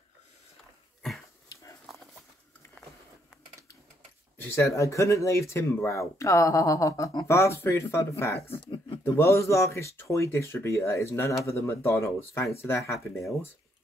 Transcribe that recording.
She said, I couldn't leave Timber out. Oh. Fast food fun facts. The world's largest toy distributor is none other than McDonald's, thanks to their Happy Meals.